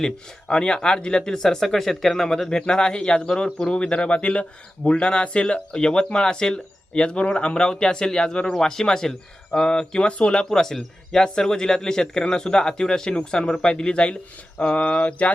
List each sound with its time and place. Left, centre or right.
0.0 s speech: centre
10.5 s speech: centre; by 15.3 s left